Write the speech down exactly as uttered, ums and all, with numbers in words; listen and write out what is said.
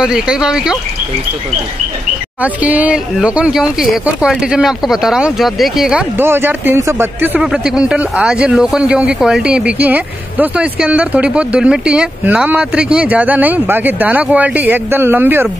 कई भाव क्यों? तेईस सौ चौंतीस। आज की लोकन गेहूं की एक और क्वालिटी जो मैं आपको बता रहा हूं, जो आप देखिएगा दो हज़ार तीन सौ बत्तीस रुपये प्रति क्विंटल आज लोकन गेहूं की क्वालिटी बिकी है। दोस्तों इसके अंदर थोड़ी बहुत धूल मिट्टी है, नाम मात्र की है, ज़्यादा नहीं। बाकी दाना क्वालिटी एकदम लंबी और।